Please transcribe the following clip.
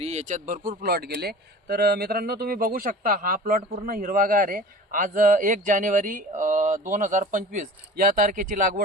याच्यात भरपूर प्लॉट गेले. तर मित्रांनो, तुम्ही बघू शकता, हा प्लॉट पूर्ण हिरवागार आहे. आज 1 जानेवारी 2025 या तारखेची लागवड.